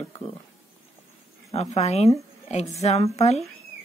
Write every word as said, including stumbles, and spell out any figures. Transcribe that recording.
A fine example.